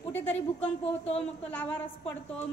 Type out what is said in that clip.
कुठेतरी भूकंप होतो, मग तो लावारस पडतो.